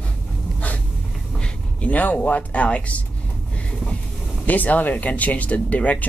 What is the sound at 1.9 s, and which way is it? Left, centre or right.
Speech, left.